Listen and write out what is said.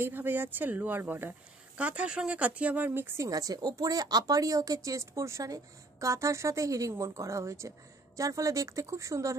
এইভাবে যাচ্ছে lower border. কাঁথার সঙ্গে কাথিয়াওয়ার মিক্সিং আছে। ওপরে আপার ইয়কের চেস্ট পোর্শনে কাঁথার সাথে হিরিং বোন করা হয়েছে, যার ফলে দেখতে খুব সুন্দর।